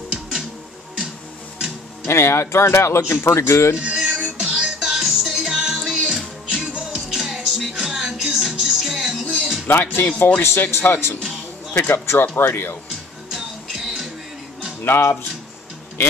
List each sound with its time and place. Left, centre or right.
2.0 s speech: left
3.7 s music: right
4.7 s music: centre
9.7 s speech: left
10.7 s speech: left
13.3 s music: centre
14.9 s speech: left